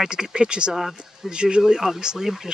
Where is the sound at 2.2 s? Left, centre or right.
Centre.